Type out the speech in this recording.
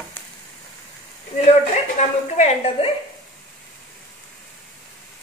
ഇതിലോട്ട് നമുക്ക് വേണ്ടത്